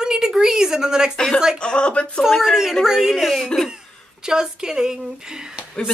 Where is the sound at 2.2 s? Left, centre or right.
Centre.